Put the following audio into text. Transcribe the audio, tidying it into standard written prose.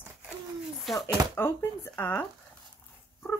So it opens up.